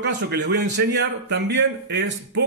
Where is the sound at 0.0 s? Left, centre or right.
Right.